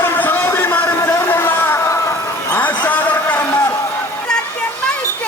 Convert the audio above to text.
സഹോദരിമാരും ചേർന്നുള്ള ആശാവർക്കർമാർ.